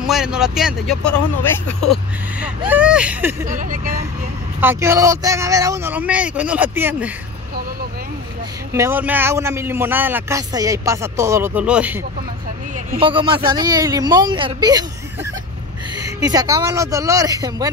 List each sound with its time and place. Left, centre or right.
0.0 s speech: centre
3.4 s speech: right
4.6 s a man's voice: centre
8.7 s a man's voice: centre
12.7 s a man's voice: right